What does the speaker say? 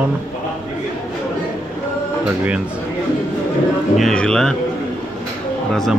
Tak więc nieźle. Razem.